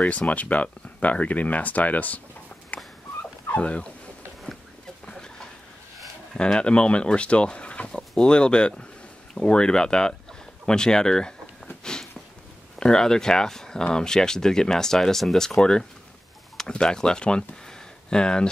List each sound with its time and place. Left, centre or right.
0.0 s speech: centre
0.3 s speech: left
2.7 s dog: left
3.4 s speech: left
5.0 s a sound: centre
6.3 s speech: centre
11.8 s sniff: centre
12.7 s speech: centre